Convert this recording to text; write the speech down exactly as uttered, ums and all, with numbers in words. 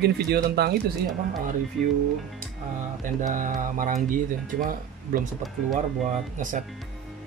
Bikin video tentang itu sih, apa, uh, review uh, tenda Maranggi itu, cuma belum sempat keluar buat ngeset.